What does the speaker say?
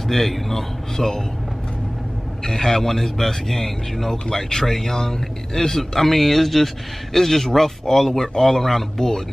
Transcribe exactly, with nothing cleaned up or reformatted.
There, you know. So, and had one of his best games, you know, like Trae Young. It's, I mean, it's just, it's just rough all the way, all around the board.